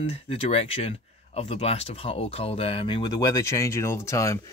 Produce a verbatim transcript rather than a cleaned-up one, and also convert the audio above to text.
The direction of the blast of hot or cold air. I mean, with the weather changing all the time,